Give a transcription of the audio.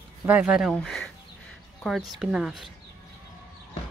Vai, varão. Corta o espinafre.